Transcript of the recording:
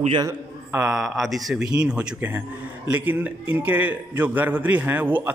पूजा आदि से विहीन हो चुके हैं, लेकिन इनके जो गर्भगृह हैं वो।